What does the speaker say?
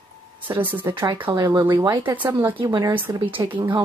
So this is the tricolor lily white that some lucky winner is going to be taking home.